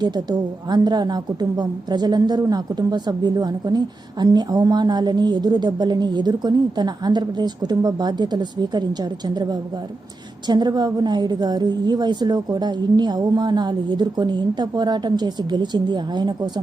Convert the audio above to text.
బాధ్యతతో ఆంధ్ర నా కుటుంబం, ప్రజలందరూ నా కుటుంబ సభ్యులు అనుకుని అన్ని అవమానాలని, ఎదురు దెబ్బలని ఎదుర్కొని తన ఆంధ్రప్రదేశ్ కుటుంబ బాధ్యతలు స్వీకరించారు చంద్రబాబు గారు. చంద్రబాబు నాయుడు గారు ఈ వయసులో కూడా ఇన్ని అవమానాలు ఎదుర్కొని ఇంత పోరాటం చేసి గెలిచింది ఆయన కోసం.